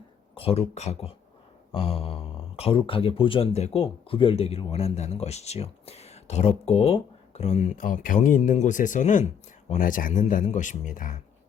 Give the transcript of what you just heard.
거룩하게 보존되고 구별되기를 원한다는 것이지요. 더럽고 그런 병이 있는 곳에서는 원하지 않는다는 것입니다.